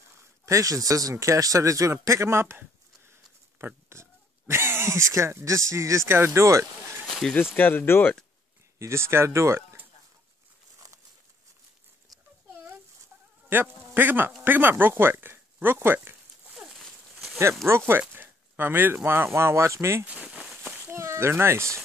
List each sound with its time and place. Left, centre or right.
0.5 s a man's voice: right
3.1 s pig: right
7.1 s speech: centre
7.5 s speech: left
8.7 s speech: right
10.8 s crumpling: right
13.5 s a man's voice: right
16.5 s a sound: centre
17.6 s speech: right
20.1 s a sound: centre
20.8 s speech: right